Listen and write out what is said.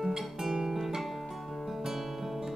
(no speech)